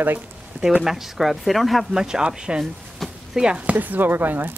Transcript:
Like they would match scrubs. They don't have much option. So yeah, this is what we're going with.